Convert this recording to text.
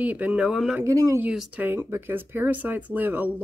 And no, I'm not getting a used tank because parasites live a